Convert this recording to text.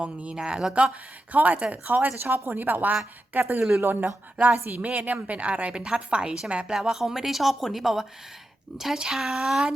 นี้นะ แล้วก็เขาอาจจะชอบคนที่แบบว่ากระตือรือร้นเนาะราศีเมษเนี่ยมันเป็นอะไรเป็นธาตุไฟใช่ไหมแปลว่าเขาไม่ได้ชอบคนที่แบบว่า ช้าๆ